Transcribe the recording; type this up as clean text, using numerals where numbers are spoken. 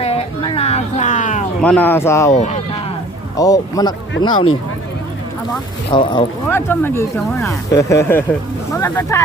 มะนาวซาว มะนาวซาว ค่ะ เอามะนาวบักนาวนี่ เอาบ่ เอาเอา โอ้ยจะมาดีจังวะน่ะมันไปถ่าย